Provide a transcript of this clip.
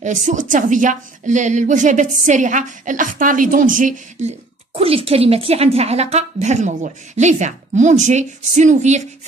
سوء التغذية، الوجبات السريعة، الأخطار، les dangers، كل الكلمات اللي عندها علاقة بهذا الموضوع. Les verbes: manger، se nourrir.